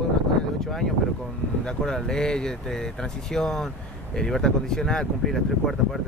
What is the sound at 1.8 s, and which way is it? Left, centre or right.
Speech, centre.